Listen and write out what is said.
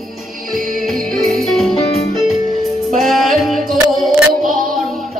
Bên cô con.